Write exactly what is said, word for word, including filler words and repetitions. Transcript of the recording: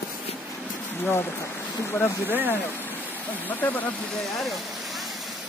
यो देखो बर्फ गिर रहे हैं, मते बर्फ गिर रहे यार।